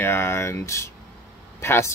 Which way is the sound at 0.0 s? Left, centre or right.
Left.